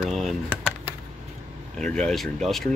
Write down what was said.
On Energizer Industrial.